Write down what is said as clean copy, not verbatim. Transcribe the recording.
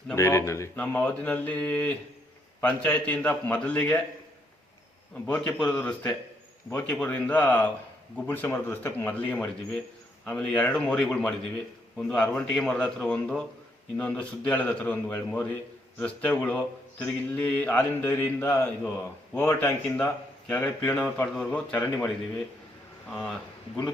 ಡೈರಿನಲ್ಲಿ? ನಮ್ಮ ಅವಧಿನಲ್ಲಿ ಪಂಚಾಯತಿಯಿಂದ ಮೊದಲಿಗೆ ಬೋಕಿಪುರದ ರಸ್ತೆ, ಬೋಕಿಪುರದಿಂದ ಗುಬ್ಬುಣಸೆ ಮರದ ರಸ್ತೆ ಮೊದಲಿಗೆ ಮಾಡಿದ್ದೀವಿ. ಆಮೇಲೆ ಎರಡು ಮೋರಿಗಳು ಮಾಡಿದ್ದೀವಿ. ಒಂದು ಅರವಂಟಿಗೆ ಮರದ ಹತ್ರ ಒಂದು, ಇನ್ನೊಂದು ಸುದ್ದಿಯಾಳದ ಹತ್ರ ಒಂದು, ಎರಡು ಮೋರಿ ರಸ್ತೆಗಳು. ತಿರುಗಿ ಇಲ್ಲಿ ಹಾಲಿನ ಡೈರಿಯಿಂದ ಇದು ಓವರ್ ಟ್ಯಾಂಕಿಂದ ಕೆಳಗಡೆ ಪಿಳ್ಳಣ್ಣವರ ತೋಟದವರೆಗೂ ಚರಂಡಿ ಮಾಡಿದ್ದೀವಿ. ಗುಂಡು.